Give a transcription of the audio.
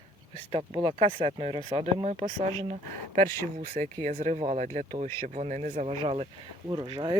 Ось так була касетною розсадою моєю посаджена. Перші вуси, які я зривала для того, щоб вони не заважали урожаю.